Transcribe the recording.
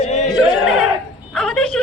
আমাদের।